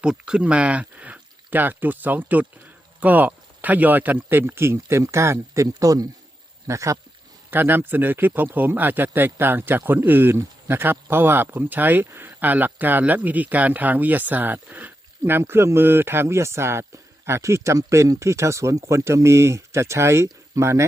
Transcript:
ปุดขึ้นมา จากจุด2จุด ก็ทยอยกันเต็มกิ่งเต็มก้านเต็มต้น นะครับ การนำเสนอคลิปของผมอาจจะแตกต่างจากคนอื่นนะครับ เพราะว่าผมใช้หลักการและวิธีการทางวิทยาศาสตร์ นำเครื่องมือทางวิทยาศาสตร์ที่จำเป็นที่ชาวสวนควรจะมีจะใช้มาแนะ